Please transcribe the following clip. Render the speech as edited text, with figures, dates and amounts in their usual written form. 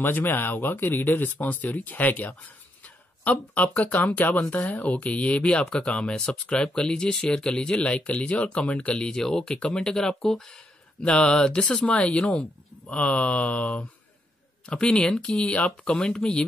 समझ में आया होगा कि reader response theory है क्या। अब आपका काम क्या बनता है? ओके, ये भी आपका काम है, सब्सक्राइब कर लीजिए, शेयर कर लीजिए, लाइक कर लीजिए और कमेंट कर लीजिए। ओके, कमेंट अगर आपको this is my opinion कि आप कमेंट में ये।